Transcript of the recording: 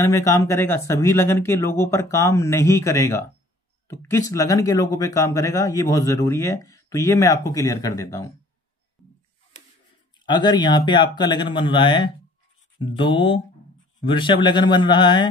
में काम करेगा, सभी लगन के लोगों पर काम नहीं करेगा। तो किस लगन के लोगों पे काम करेगा ये बहुत जरूरी है, तो ये मैं आपको क्लियर कर देता हूं। अगर यहां पे आपका लगन बन रहा है 2 वृषभ लगन बन रहा है।